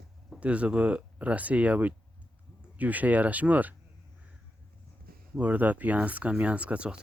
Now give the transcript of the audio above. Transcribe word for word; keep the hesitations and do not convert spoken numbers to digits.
Düzdür, bu Rusiya bu güşə yaraşmır. Burada piyanska, miyanska çoxdur.